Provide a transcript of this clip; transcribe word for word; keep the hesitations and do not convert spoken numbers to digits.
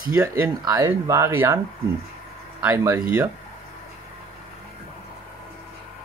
Hier in allen Varianten. Einmal hier.